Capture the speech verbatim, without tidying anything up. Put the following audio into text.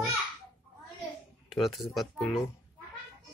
dua ratus empat puluh.